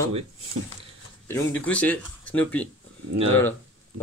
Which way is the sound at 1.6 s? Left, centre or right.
Centre.